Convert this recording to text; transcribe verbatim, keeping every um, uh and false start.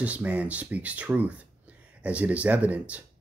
Man speaks truth, as it is evident.